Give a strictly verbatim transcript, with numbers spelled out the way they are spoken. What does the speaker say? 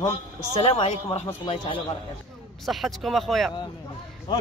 والسلام عليكم ورحمة الله تعالى وبركاته. بصحتكم أخويا.